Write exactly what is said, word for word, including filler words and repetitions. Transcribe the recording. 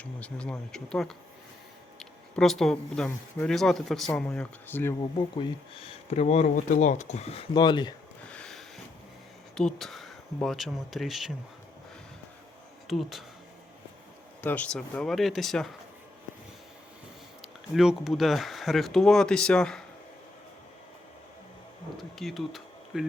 Чомусь не знаю, що так. Просто будемо вирізати так само, як з лівого боку, і приварювати латку. Далі тут бачимо тріщину. Тут теж це буде варитися. Люк буде рихтуватися. Отакі тут.